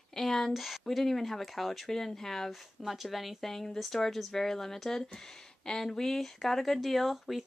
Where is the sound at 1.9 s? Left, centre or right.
Centre.